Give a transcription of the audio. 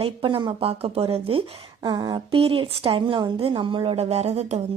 இப்போ நம்ம பார்க்க போகிறது பீரியட்ஸ் டைமில் வந்து நம்மளோட விரதத்தை வந்து.